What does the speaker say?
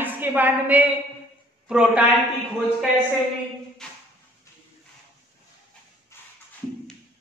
इसके बाद में प्रोटॉन की खोज कैसे हुई?